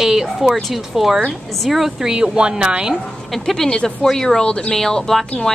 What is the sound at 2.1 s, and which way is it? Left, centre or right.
Speech, centre.